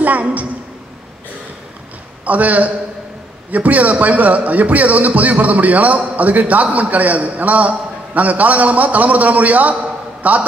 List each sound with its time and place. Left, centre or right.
0.0 s a woman's voice: right
2.2 s a man's voice: right